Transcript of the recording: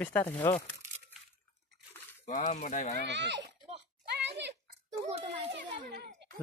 बिस्तारै हो।